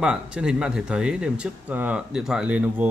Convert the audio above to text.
Bạn trên hình bạn thể thấy đây một chiếc điện thoại Lenovo.